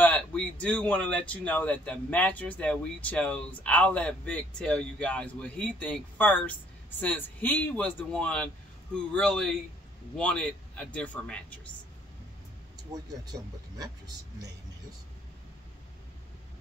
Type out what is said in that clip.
But we do want to let you know that the mattress that we chose, I'll let Vic tell you guys what he thinks first, since he was the one who really wanted a different mattress. Well, you got to tell them what the mattress name is.